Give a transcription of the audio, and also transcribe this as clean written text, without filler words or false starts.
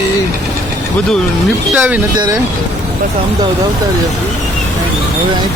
બધું નિપટાવીને અત્યારે પાછા અમદાવાદ આવતા રહ્યા છીએ. હવે.